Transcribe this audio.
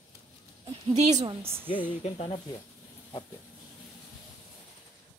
These ones. Yeah, you can turn up here. Up there.